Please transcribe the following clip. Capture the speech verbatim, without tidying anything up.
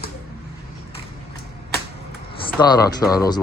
Stara trzeba rozłożyć.